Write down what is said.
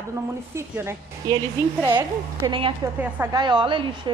No município, né? E eles entregam, que nem aqui eu tenho essa gaiola, ele enche.